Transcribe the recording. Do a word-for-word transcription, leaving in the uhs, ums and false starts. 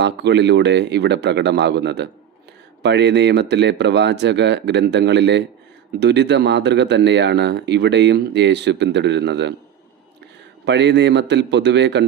വാക്കുകളിലൂടെ ഇവിടെ പ്രകടമാകുന്നത്. പഴയ നിയമത്തിലെ പ്രവാചക ഗ്രന്ഥങ്ങളിലെ ദുരിത മാതൃക തന്നെയാണ് ഇവിടെയും യേശു പിന്തുടരുന്നത്. പഴയ നിയമത്തിൽ പൊതുവെ കണ്ടു.